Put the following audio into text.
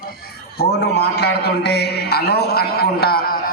Phone మాట్లాడుతుంటే hello అనుకుంటా.